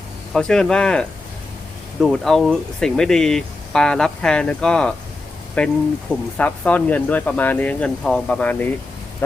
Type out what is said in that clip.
เขาเชื่อกันว่า ดูดเอาสิ่งไม่ดีปลารับแทนแล้วก็ เป็นขุมทรัพย์ซ่อนเงินด้วยประมาณนี้เงินทองประมาณนี้